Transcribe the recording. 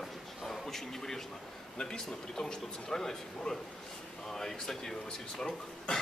Очень небрежно написано, при том, что центральная фигура, и, кстати, Василий Сварог